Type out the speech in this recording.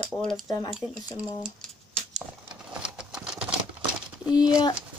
All of them. I think there's some more. Yeah.